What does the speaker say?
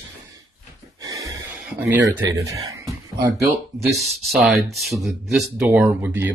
I'm irritated. I built this side so that this door would be